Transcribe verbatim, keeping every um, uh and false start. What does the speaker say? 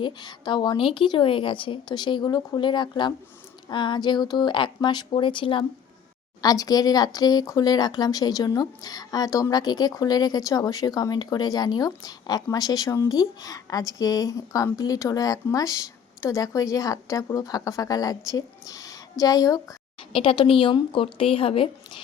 তাও অনেকই রয়ে গেছে, তো সেইগুলো খুলে রাখলাম। যেহেতু এক মাস পরেছিলাম, আজকের রাত্রে খুলে রাখলাম সেই জন্য। আর তোমরা কে কে খুলে রেখেছো অবশ্যই কমেন্ট করে জানিও। এক মাসের সঙ্গী আজকে কমপ্লিট হলো এক মাস। তো দেখো এই যে হাতটা পুরো ফাঁকা ফাঁকা লাগছে। যাই হোক, এটা তো নিয়ম, করতেই হবে।